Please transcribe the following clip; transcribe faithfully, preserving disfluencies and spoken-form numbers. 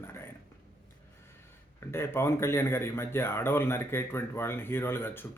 ఆయన. అంటే పవన్ కళ్యాణ్ గారు ఈ మధ్య అడవులు నరికేటువంటి వాళ్ళని హీరోలుగా చూపి.